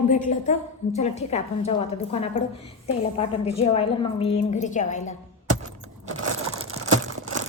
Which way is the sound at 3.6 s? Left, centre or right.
Centre.